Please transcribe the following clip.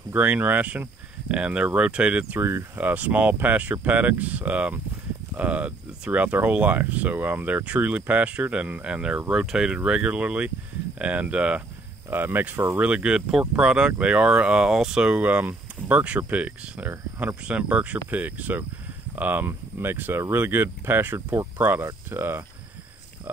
Grain ration, and they're rotated through small pasture paddocks throughout their whole life. So they're truly pastured and they're rotated regularly, and it makes for a really good pork product. They are also Berkshire pigs. They're 100% Berkshire pigs, so makes a really good pastured pork product.